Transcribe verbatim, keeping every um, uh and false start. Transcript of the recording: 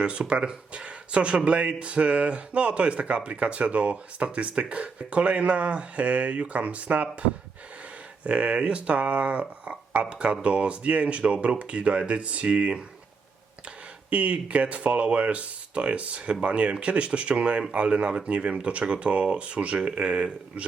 Super. Social Blade, e, no to jest taka aplikacja do statystyk. Kolejna, e, YouCam Snap. E, Jest to apka do zdjęć, do obróbki, do edycji. I Get Followers to jest chyba, nie wiem, kiedyś to ściągnąłem, ale nawet nie wiem, do czego to służy, e,.